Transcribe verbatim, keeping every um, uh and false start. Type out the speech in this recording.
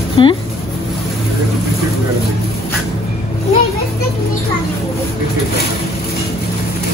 हम्म। नहीं, बिस्किट नहीं खाने।